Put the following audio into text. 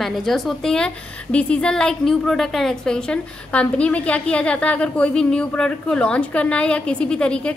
Managers होते हैं। Decision like new product and expansion, company में क्या किया जाता है, अगर कोई भी न्यू प्रोडक्ट को लॉन्च करना है या किसी भी तरीके।